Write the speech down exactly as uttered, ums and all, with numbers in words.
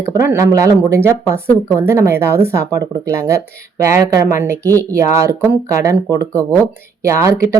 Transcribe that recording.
அதுக்கப்புறம் நம்மளால் முடிஞ்சால் பசுவுக்கு வந்து நம்ம ஏதாவது சாப்பாடு கொடுக்கலாங்க. வியாழக்கிழமை அன்னைக்கு யாருக்கும் கடன் கொடுக்கவோ யார்கிட்ட.